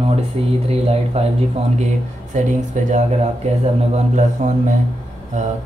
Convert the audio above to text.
Nord CE 3 Lite 5G phone के settings पे जाकर आप कैसे अपने one plus phone में।